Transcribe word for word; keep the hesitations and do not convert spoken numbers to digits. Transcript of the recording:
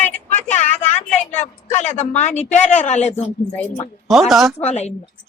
పోతే అది ఆన్లైన్ లో బుక్ కాలేదమ్మా, నీ పేరే రాలేదు అంటుంది అమ్మ. అవునా? సచివాలయంలో.